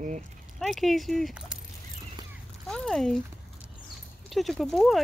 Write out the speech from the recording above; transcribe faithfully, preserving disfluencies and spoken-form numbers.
Hi, Casey. Hi. You're such a good boy.